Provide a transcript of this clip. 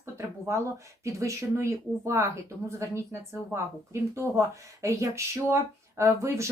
Потребувало підвищеної уваги, тому зверніть на це увагу. Крім того, якщо ви вже